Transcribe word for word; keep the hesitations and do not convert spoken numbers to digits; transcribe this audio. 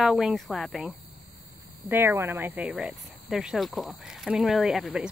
Wings flapping. They're one of my favorites. They're so cool. I mean, really, everybody's